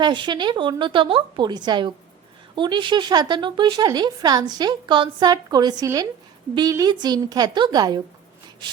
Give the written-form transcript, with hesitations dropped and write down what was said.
ফ্যাশনের অন্যতম পরিচায়ক। 1997 সালে ফ্রান্সে কনসার্ট করেছিলেন বিলি জিন খ্যাত গায়ক।